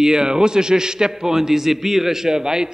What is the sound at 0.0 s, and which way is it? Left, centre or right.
A man's voice, centre.